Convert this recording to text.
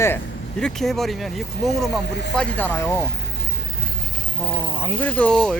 이렇게 해버리면 이 구멍으로만 물이 빠지잖아요. 안 그래도.